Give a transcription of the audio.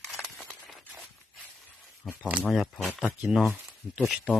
Phom no yog phom tag kis no nws tuaj tsis tau.